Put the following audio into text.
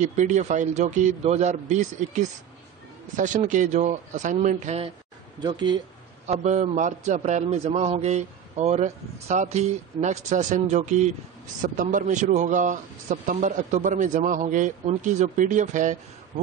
की PDF file जो कि 2020-21 सेशन के जो असाइनमेंट हैं जो कि अब मार्च अप्रैल में जमा होंगे और साथ ही नेक्स्ट सेशन जो कि सितंबर में शुरू होगा, सितंबर अक्टूबर में जमा होंगे, उनकी जो PDF है।